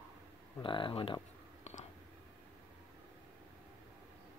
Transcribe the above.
Là mình đọc.